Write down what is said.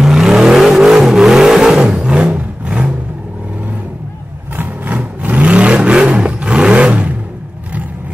(no speech)